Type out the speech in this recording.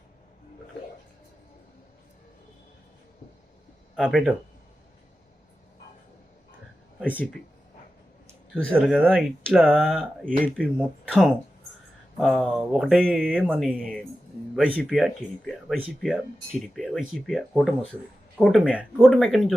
పెట్టు వైసీపీ. చూశారు కదా, ఇట్లా ఏపీ మొత్తం ఒకటే మన వైసీపీయా టీడీపీయా, వైసీపీయా టీడీపీయా, వైసీపీయా కూటమి వస్తుంది. కూటమి ఎక్కడి నుంచి?